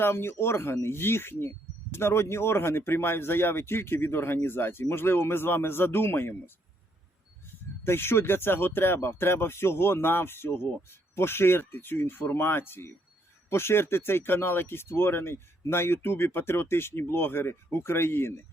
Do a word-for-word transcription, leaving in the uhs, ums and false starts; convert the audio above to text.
Державні органи, їхні міжнародні органи приймають заяви тільки від організацій. Можливо, ми з вами задумаємось. Та й що для цього треба? Треба всього-навсього поширити цю інформацію, поширити цей канал, який створений на Ютубі "Патріотичні блогери України".